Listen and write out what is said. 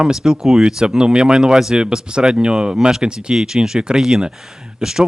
Спілкуються. Ну, я маю на увазі безпосередньо мешканці тієї чи іншої країни. Що